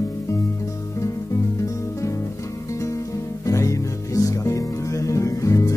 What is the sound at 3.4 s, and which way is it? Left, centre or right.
Music, left.